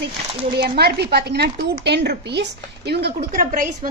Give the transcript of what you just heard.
இதோட எம்ஆர்பி பார்த்தீங்கன்னா 210 ருபீஸ். இவங்க கொடுக்குற ப்ரைஸ்.